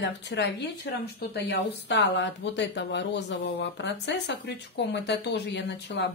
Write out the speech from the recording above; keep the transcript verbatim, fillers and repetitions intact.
Вчера вечером что-то я устала от вот этого розового процесса крючком. Это тоже я начала.